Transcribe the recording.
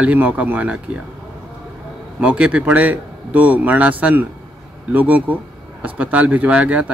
ही मौका मुआयना किया। मौके पे पड़े दो मरणासन्न लोगों को अस्पताल भिजवाया गया।